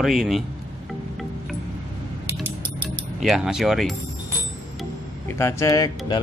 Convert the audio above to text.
Ori ini. Ya, masih ori. Kita cek dalam.